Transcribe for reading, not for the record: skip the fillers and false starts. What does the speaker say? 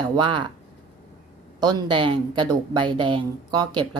ว่า ต้นแดงกระดูกใบแดงก็เก็บ